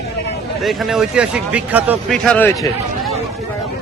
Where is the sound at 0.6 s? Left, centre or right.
Centre.